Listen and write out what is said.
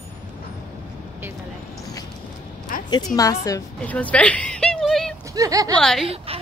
It's massive. It was very white. Why?